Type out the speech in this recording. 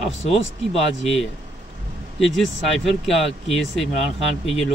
अफसोस की बात ये है कि जिस साइफर का केस इमरान खान पे ये।